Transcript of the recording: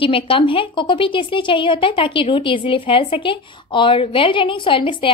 में कम है। कोकोपीट इसलिए चाहिए होता है ताकि रूट इजीली फैल सके और well draining soil में।